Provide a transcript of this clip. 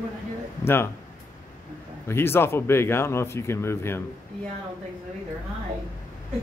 When I do it? No. Okay. Well, he's awful big. I don't know if you can move him. Yeah, I don't think so either. Hi.